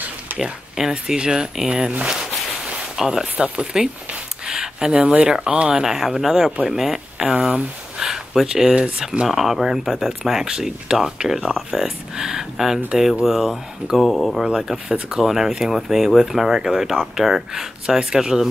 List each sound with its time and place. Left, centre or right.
0.4 s speech: centre
3.0 s speech: centre
4.5 s a sound: centre
5.2 s speech: right
5.8 s speech: centre
8.0 s a sound: centre
9.3 s speech: centre
14.0 s speech: centre
14.4 s speech: centre